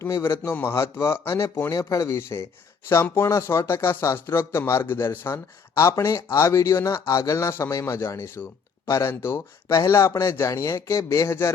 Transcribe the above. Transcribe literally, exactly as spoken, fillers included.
વ્રતનું મહત્વ અને પુણ્યફળ વિશે સંપૂર્ણ સો ટકા શાસ્ત્રોક્ત માર્ગદર્શન આપણે આ વિડીયોના આગળના સમયમાં જાણીશું. પરંતુ પહેલાં આપણે જાણીએ કે બે હજાર.